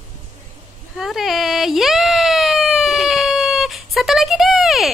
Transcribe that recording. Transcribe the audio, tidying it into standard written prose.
Hore, yeay! Satu lagi deh.